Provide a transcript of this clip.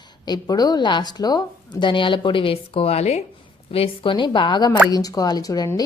ఇప్పుడు లాస్ట్లో ధనియాల పొడి వేసుకోవాలి. వేసుకొని బాగా మరిగించుకోవాలి. చూడండి.